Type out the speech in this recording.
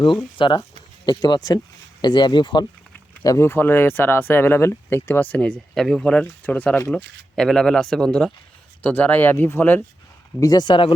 চারা দেখতে পাচ্ছেন, এই যে অ্যাভিউ ফল, অ্যাভিউ ফলের চারা আছে অ্যাভেলেবেল, দেখতে পাচ্ছেন। এই যে অ্যাভিউ ফলের ছোটো চারাগুলো অ্যাভেলেবেল আছে বন্ধুরা। তো যারা অ্যাভিউ ফলের বীজের চারাগুলো।